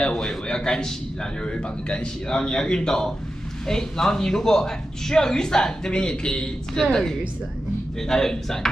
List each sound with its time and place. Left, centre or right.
0.1 s speech: centre